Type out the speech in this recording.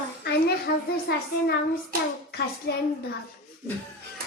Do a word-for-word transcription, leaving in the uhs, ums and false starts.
Anne, hazır saçlarını almışken kaşlarını da al.